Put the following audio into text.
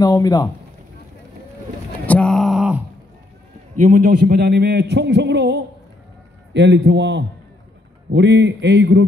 나옵니다. 자, 유문종 심판장님의 총성으로 엘리트와 우리 A그룹.